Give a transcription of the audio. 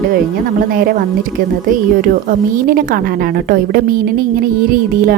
കഴിഞ്ഞ് നമ്മൾ നേരെ വന്നിരിക്കുന്നത് ഈ ഒരു മീനിനെ കാണാനാണ് കേട്ടോ. ഇവിടെ മീനിനെ ഇങ്ങനെ ഈ രീതിയിലാണ്.